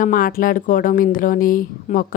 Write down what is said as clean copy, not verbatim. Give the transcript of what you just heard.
మాట్లాడుకోవడం ఇందులోని మొక్క.